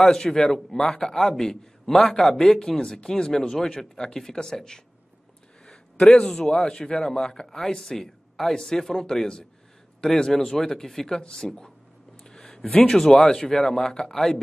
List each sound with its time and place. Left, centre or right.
0.1 s a man's voice: centre
12.2 s a sound: left
12.6 s speech: centre